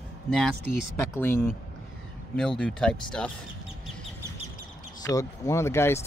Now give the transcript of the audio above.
Nasty speckling mildew type stuff. So one of the guys